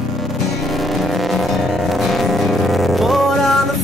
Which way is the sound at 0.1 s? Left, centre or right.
Centre.